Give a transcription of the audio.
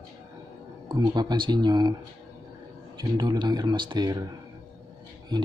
Kung mapapansin nyo, yung dulo ng Airmaster, hindi.